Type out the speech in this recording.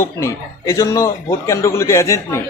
লোক নেই, এজন্য ভোট কেন্দ্রগুলিতে এজেন্ট নেই।